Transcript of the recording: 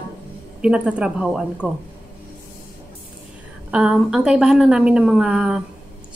Pinagtatrabahoan ko. Ang kaibahan lang namin ng mga